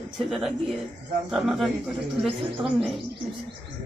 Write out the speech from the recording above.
ছেলেরা গিয়ে টানাটানি করে তুলেছে, তখন মেয়ে গেছে।